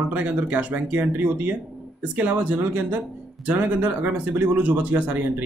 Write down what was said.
Contra के अंदर cash bank की एंट्री होती है। इसके अलावा जनरल के अंदर अगर मैं सिंपली बोलूँ जो बच गया सारी एंट्री।